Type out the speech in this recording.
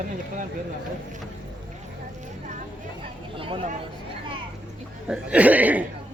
నేను చెప్తాను పేరు నాకు.